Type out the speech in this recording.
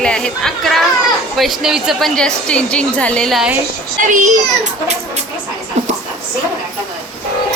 आहेत 11. वैष्णवीचं पण just changing झालेलं आहे.